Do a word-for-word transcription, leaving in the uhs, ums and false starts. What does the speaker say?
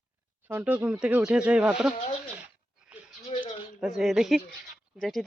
সন্টু ঘুম থেকে উঠেছে এই মাত্র। তো যে দেখি জেঠি।